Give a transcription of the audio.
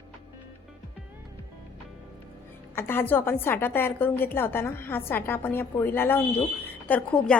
आता हा जो आपण साठा तयार करून घेतला होता ना, हा साठा आपण या पोळीला लावून देऊ. तर खूप जास्त.